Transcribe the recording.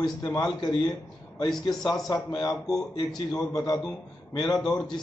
इस्तेमाल करिए। और इसके साथ साथ मैं आपको एक चीज़ और बता दूं, मेरा दौर जिस